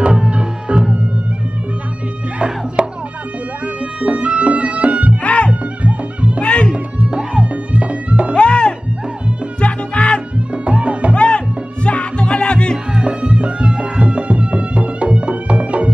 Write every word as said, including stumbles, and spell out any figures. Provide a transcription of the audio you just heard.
Hei! Hei! Hei! Satukan! Hei! Satu kali lagi.